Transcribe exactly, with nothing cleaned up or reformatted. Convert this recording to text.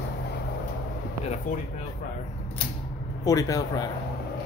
And a forty pound fryer. forty pound fryer.